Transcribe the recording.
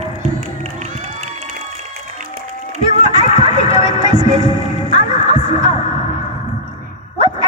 Before I continue with my speech, I will ask you all, what